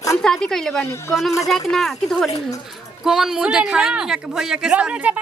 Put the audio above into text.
हम शादी कइले बानी, कोनो मजाक ना कि धोली। कौन मुंह देखाई मियां के भैया के सामने?